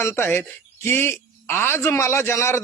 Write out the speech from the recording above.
म्हणतायत की आज मला जनार्दन.